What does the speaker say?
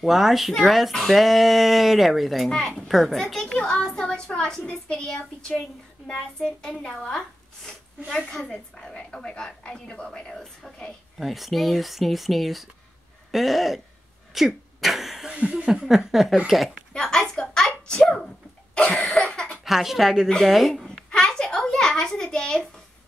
Wash, dress, fed, everything. All right. Perfect. So thank you all so much for watching this video featuring Madison and Noah. They're cousins, by the way. Oh my god, I need to blow my nose. Okay. All right, sneeze, sneeze, sneeze. Chew. Okay. Now let's go. Achoo! Hashtag of the day. Hashtag, oh yeah, hashtag of the day.